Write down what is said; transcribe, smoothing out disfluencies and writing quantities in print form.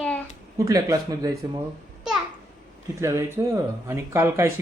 कुठल्या क्लासमध्ये जायचं मग? तिथल्या जायचं. आणि काल काय?